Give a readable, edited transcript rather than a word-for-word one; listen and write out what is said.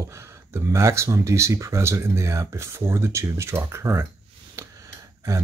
the maximum DC present in the amp before the tubes draw current. And